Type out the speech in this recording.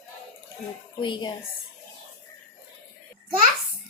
Pui, guys. Gas.